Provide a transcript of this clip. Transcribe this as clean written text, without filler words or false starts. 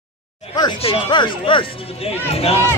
First, first, first.